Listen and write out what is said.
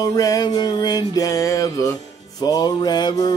Forever and ever, forever.